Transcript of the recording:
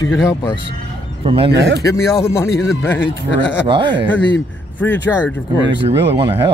You could help us. From NF? Yeah, give me all the money in the bank. Right. I mean, free of charge, of course. I mean, if you really want to help.